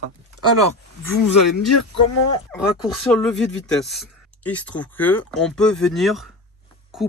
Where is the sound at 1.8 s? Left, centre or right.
Left.